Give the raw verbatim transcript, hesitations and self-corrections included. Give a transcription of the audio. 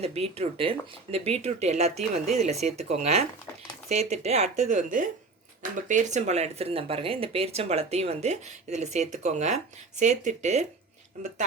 இந்த பீட்ரூட்டு இந்த பீட்ரூட் எல்லாத்தையும் வந்து இதில் சேர்த்துக்கோங்க. சேர்த்துட்டு அடுத்தது வந்து நம்ம பேரிச்சம்பழம் எடுத்திருந்தேன் பாருங்கள், இந்த பேரிச்சம்பழத்தையும் வந்து இதில் சேர்த்துக்கோங்க. சேர்த்துட்டு நம்ம த.